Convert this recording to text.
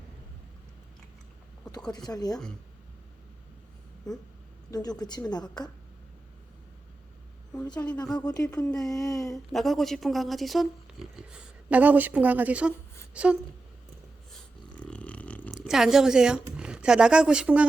어떡하지, 찰리야? 응? 눈 좀 그치면 나갈까? 우리 찰리 나가고 싶은데. 나가고 싶은 강아지 손. 나가고 싶은 강아지 손. 손. 자, 앉아보세요. 자, 나가고 싶은 강아지.